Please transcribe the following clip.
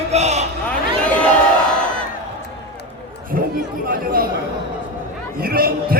아닙니다. 조국뿐 아니라 이런.